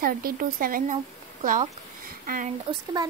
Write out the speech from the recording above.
30 to 7 o'clock and उसके बाद।